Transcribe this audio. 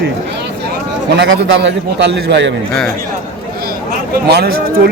ওনার কাছে দাম আছে 45 ভাই আমি। হ্যাঁ। মানুষ।